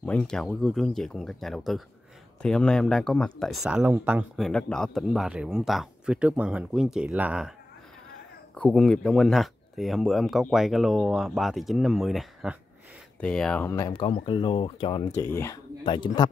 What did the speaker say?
Mến chào quý cô chú anh chị cùng các nhà đầu tư. Thì hôm nay em đang có mặt tại xã Long Tân, huyện Đất Đỏ, tỉnh Bà Rịa Vũng Tàu. Phía trước màn hình quý anh chị là khu công nghiệp Đông Anh ha. Thì hôm bữa em có quay cái lô 3 tỷ 950 này ha. Thì hôm nay em có một cái lô cho anh chị tài chính thấp.